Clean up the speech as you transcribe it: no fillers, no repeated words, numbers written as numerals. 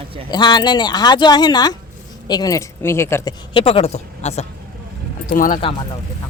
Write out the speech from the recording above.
हां, नाही नाही, हा जो आहे ना, एक मिनिट, मी हे करते, हे पकडतो असं, तुम्हाला कामाला लावते, थांबा.